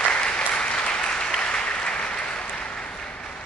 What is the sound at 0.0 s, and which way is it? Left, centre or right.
Applause, left.